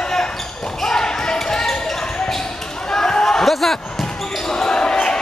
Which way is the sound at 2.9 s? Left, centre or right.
Centre.